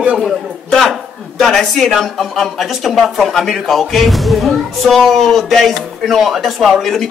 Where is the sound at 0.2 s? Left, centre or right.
Centre.